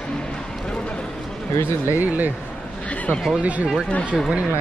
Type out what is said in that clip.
Here's this lady, look. Supposedly she's working and she's winning like.